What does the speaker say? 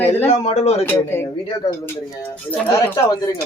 எல்லா மாடலும் இருக்கு. நீங்க வீடியோ கால் வந்துருங்க, இல்ல டைரக்டா வந்துருங்க.